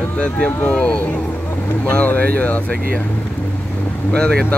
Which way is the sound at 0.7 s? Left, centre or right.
Left.